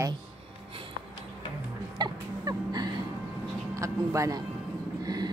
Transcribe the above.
Akong bana.